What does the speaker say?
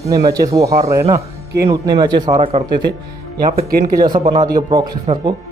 जितने मैचेस वो हार रहे हैं ना, केन उतने मैचेस हारा करते थे। यहाँ पे केन के जैसा बना दिया ब्रॉक लेसनर को।